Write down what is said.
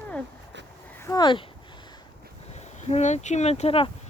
Chodź. Lecimy teraz.